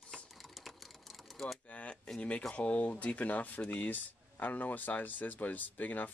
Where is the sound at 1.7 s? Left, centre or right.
Left.